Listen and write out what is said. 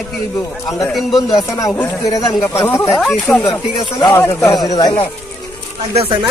কি হইবো? আমরা তিন বন্ধু আছে না, হুট করে যাম গা পার্কে, কি সুন্দর, ঠিক আছে না? চলো। লাগতেছে না।